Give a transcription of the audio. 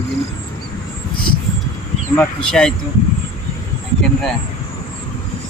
ತುಂಬ ಖುಷಿ ಆಯಿತು, ಯಾಕೆಂದರೆ.